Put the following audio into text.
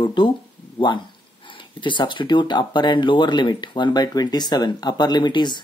To 1. If you substitute upper and lower limit, 1 by 27, upper limit is